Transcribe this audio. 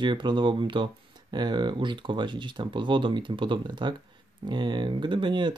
Planowałbym to użytkować gdzieś tam pod wodą i tym podobne, tak? Gdyby nie,